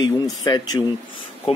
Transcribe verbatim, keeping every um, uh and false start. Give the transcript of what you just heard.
um sete um.